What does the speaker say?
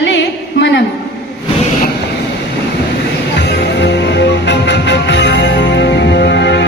ಮನವಿ.